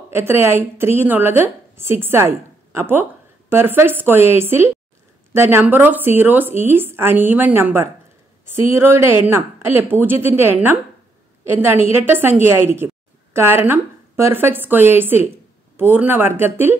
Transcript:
എത്രയായി? 3 എന്നുള്ളത് 6 ആയി. അപ്പോൾ perfect സ്ക്വയേഴ്സിൽ the number of zeros is an even number. സീറോയുടെ എണ്ണം അല്ലെ, പൂജ്യത്തിന്റെ എണ്ണം എന്താണ്? ഇരട്ട സംഖ്യയായിരിക്കും. കാരണം പെർഫെക്റ്റ് സ്ക്വയേഴ്സിൽ പൂർണ്ണവർഗത്തിൽ.